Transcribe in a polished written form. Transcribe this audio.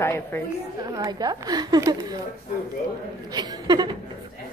Try it first. Like that?